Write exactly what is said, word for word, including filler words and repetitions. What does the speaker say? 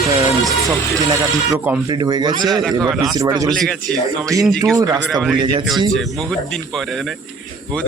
সব কেনাকাটি পুরো কমপ্লিট হয়ে গেছে। এবার পিসির বাড়ি চলেছি, কিন্তু রাস্তা ভুলে গেছি। বহুত দিন পরে, মানে বহুত।